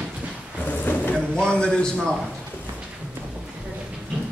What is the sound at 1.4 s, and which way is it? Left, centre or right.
Speech, centre.